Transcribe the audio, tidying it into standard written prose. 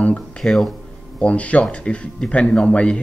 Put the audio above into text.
kill, one shot, if depending on where you